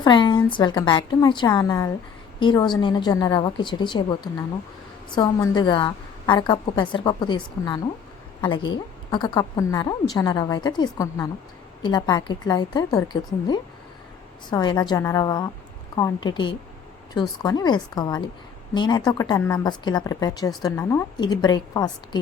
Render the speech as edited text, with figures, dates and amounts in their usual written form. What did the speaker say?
Friends, welcome back to my channel. ఈరోజు నేను జొన్న రవ్వ కిచడీ చేయబోతున్నాను. సో ముందుగా అరకప్పు పెసరపప్పు తీసుకున్నాను. అలాగే ఒక కప్పున్నర జొన్న రవ్వ అయితే తీసుకుంటున్నాను. ఇలా ప్యాకెట్లో అయితే దొరుకుతుంది. సో ఇలా జొన్న రవ్వ క్వాంటిటీ చూసుకొని వేసుకోవాలి. నేనైతే ఒక 10 మెంబర్స్కి ఇలా ప్రిపేర్ చేస్తున్నాను. ఇది బ్రేక్ఫాస్ట్కి.